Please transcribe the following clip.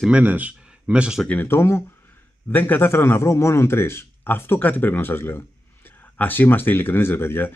Μέσα στο κινητό μου, δεν κατάφερα να βρω μόνο τρεις. Αυτό κάτι πρέπει να σας λέω. Ας είμαστε ειλικρινείς, ρε παιδιά.